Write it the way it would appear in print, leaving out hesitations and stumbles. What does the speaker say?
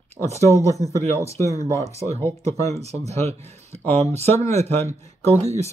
I'm still looking for the outstanding box. I hope to find it someday. 7 out of 10. Go get yourself.